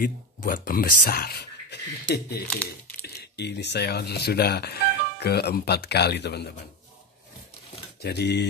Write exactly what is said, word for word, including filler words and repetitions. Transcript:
Buat pembesar. Ini saya order sudah keempat kali teman-teman. Jadi.